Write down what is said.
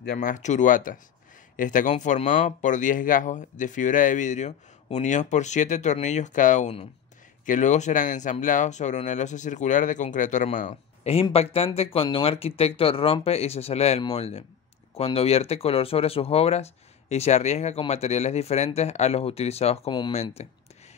Llamadas churuatas. Está conformado por 10 gajos de fibra de vidrio unidos por 7 tornillos cada uno, que luego serán ensamblados sobre una losa circular de concreto armado. Es impactante cuando un arquitecto rompe y se sale del molde, cuando vierte color sobre sus obras y se arriesga con materiales diferentes a los utilizados comúnmente.